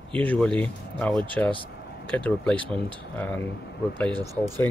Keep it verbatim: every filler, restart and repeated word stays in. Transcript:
Usually I would just get the replacement and replace the whole thing.